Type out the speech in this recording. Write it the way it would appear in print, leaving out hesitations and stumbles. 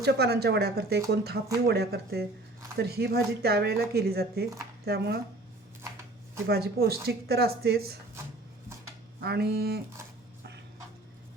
पानांच्या वड्या करते, कोण थापी वड्या करते, तर ही भाजी त्यावेळेला केली जाते. त्यामुळं ही भाजी पौष्टिक तर असतेच आणि.